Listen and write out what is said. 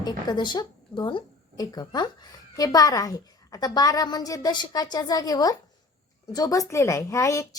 एक दशक, दोन एकक. हां, हे 12 आहे. आता 12 म्हणजे दशकाच्या जागेवर जो बसलेला आहे ह्या एक.